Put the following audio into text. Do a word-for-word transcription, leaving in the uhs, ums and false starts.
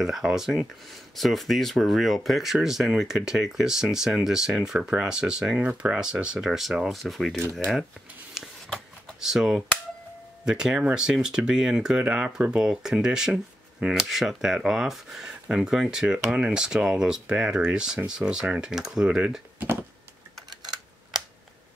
The housing. So if these were real pictures, then we could take this and send this in for processing, or process it ourselves if we do that. So the camera seems to be in good operable condition. I'm gonna shut that off. I'm going to uninstall those batteries since those aren't included.